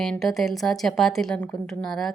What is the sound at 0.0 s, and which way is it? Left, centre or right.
Speech, centre.